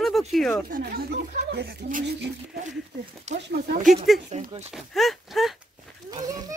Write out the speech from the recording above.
Bakıyor. Koşma sen. Gitti. Sen koşma.